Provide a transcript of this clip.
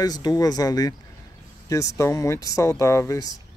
Mais duas ali que estão muito saudáveis.